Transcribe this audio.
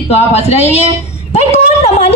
तो आप हंस रही हैं। भाई कौन न माने।